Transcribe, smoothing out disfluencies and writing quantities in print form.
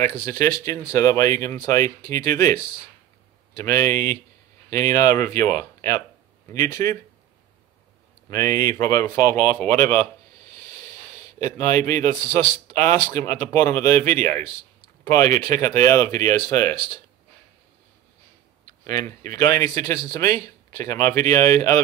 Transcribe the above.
Make a suggestion so that way you can say, can you do this? To me, any other reviewer out on YouTube, me, Rob over 5 Life, or whatever it may be, that's just ask them at the bottom of their videos. Probably could check out the other videos first. And if you've got any suggestions to me, check out my video, other